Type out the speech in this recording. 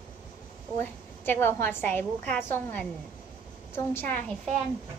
โอ้ยจักเว้าฮอดไสบุค่าส่งอันส่งชาให้แฟน